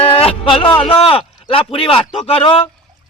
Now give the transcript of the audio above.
Hello hello, લા પૂરી વાત તો કરો.